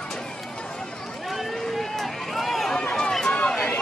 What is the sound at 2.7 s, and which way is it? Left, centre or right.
Run, centre.